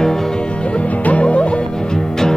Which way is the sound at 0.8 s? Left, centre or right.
Left.